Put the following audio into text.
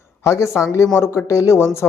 ಹಾಗೆ ಸಾಂಗ್ಲಿ ಮಾರುಕಟ್ಟೆಯಲ್ಲಿ 1,000.